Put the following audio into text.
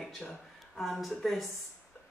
Nature, and this